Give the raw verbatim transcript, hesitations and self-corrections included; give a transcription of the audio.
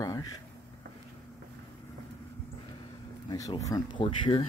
Garage. Nice little front porch here.